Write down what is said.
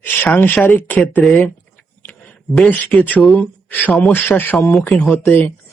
সাংসারিক ক্ষেত্রে বেশ কিছু সমস্যার সম্মুখীন হতে।